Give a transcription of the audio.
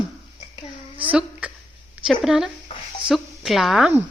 సుక్ చెప్పు నాన్న. శుక్లాం.